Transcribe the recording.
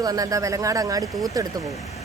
വന്നാൽ എന്താ വിലങ്ങാട് അങ്ങാടി തൂത്തെടുത്ത് പോകും.